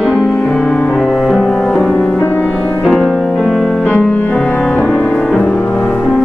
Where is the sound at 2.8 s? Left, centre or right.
Centre.